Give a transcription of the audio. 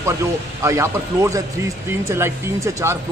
पर जो यहाँ पर फ्लोर्स है 3 से 4।